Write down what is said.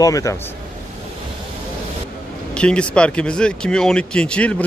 Davom etamiz. Keyingi Sparkimizni 2012-yil.